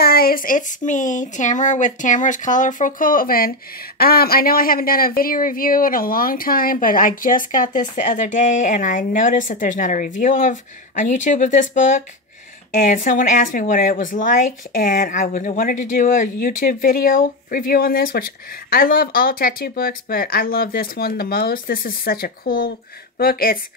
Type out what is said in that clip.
Guys, it's me, Tamara with Tamara's Colorful Coven. I know I haven't done a video review in a long time, but I just got this the other day and I noticed that there's not a review of on YouTube of this book. And someone asked me what it was like, and I wanted to do a YouTube video review on this, which I love all tattoo books, but I love this one the most. This is such a cool book. It's